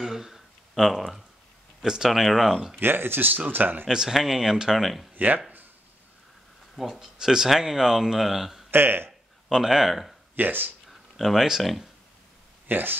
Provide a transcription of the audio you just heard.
Oh, it's turning around. Yeah, it is still turning. It's hanging and turning. Yep. What? So it's hanging on air. On air. Yes. Amazing. Yes.